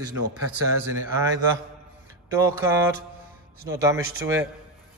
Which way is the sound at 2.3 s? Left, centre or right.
Centre.